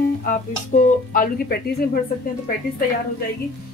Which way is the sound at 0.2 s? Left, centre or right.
Left.